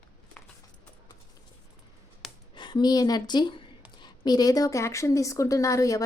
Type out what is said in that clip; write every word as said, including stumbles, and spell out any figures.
మీ energy, మీరు ఏదో ఒక యాక్షన్ తీసుకుంటున్నారు. ఎవరు.